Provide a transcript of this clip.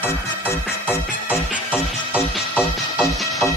(no speech)